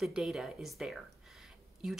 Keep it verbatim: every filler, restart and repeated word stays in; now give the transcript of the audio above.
The data is there. You